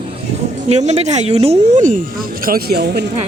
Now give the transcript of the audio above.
มิวมันไปถ่ายอยู่นู่นเขาเขียว คนไทย